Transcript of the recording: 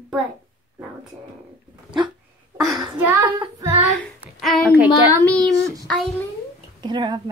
Butt Mountain. Jump up and Okay, Mommy Island. Get her off my.